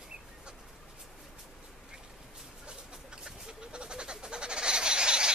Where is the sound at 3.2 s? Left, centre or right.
Right.